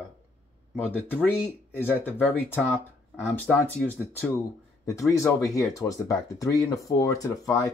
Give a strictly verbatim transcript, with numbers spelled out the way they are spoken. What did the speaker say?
Well, the three is at the very top. I'm starting to use the two. The three is over here towards the back. The three and the four to the five.